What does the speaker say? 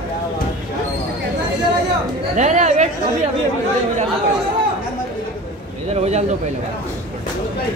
नहीं नहीं, वेट, अभी अभी अभी इधर हो जाने दो पहले, इधर हो जाने दो पहले।